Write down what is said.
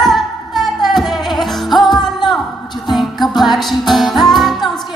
Oh, I know what you think of black sheep, but that don't scare.